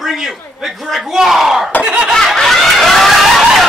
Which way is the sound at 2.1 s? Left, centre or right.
Centre.